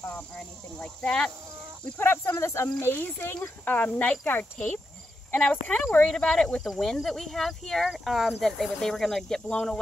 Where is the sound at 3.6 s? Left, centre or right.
Left; by 7.9 s centre.